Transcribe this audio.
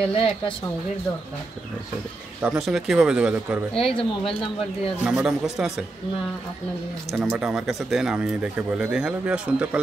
গেলে একটা সঙ্গীর দরকার। তো আপনার সঙ্গে কিভাবে যোগাযোগ করবে? এই যে মোবাইল নাম্বার দিয়ে। নাম্বারটা মুখস্থ আছে? না, আপনার দিয়ে। তো নাম্বারটা আমার কাছে দেন, আমি দেখে বলে দিই। হ্যালো বিয়া, শুনতে পারলেন।